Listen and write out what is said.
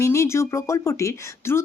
Mini zoo প্রকল্পটির দ্রুত।